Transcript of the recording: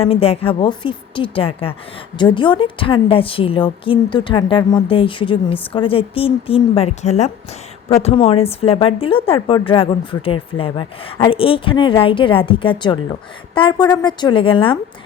আমি দেখাবো 50 টাকা। যদিও অনেক ঠান্ডা ছিল, কিন্তু ঠান্ডার মধ্যে এই সুযোগ মিস করা যায়? তিনবার খেলাম। প্রথম অরেঞ্জ ফ্লেভার দিল, তারপর ড্রাগন ফ্রুটের ফ্লেভার। আর এইখানে রাইডে রাধিকা চললো। তারপর আমরা চলে গেলাম।